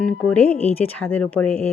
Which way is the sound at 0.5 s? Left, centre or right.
Left.